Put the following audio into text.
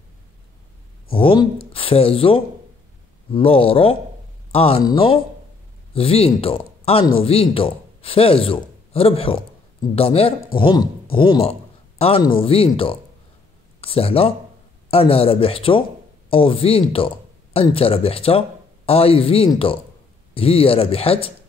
هم فازوا. Loro hanno vinto. Hanno vinto، فازوا، ربحوا. الضمير هم، هما. Hanno vinto، سهلة. أنا ربحت. Ho vinto. أنت ربحت. Hai vinto. هي ربحت.